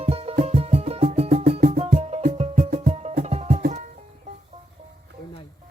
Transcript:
ওই নাই।